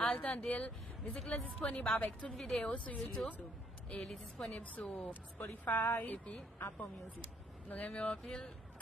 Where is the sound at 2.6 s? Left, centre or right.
Left.